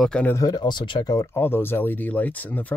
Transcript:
Look under the hood. Also check out all those LED lights in the front.